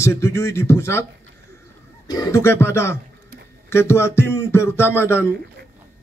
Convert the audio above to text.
Setujui di pusat itu kepada ketua tim terutama dan.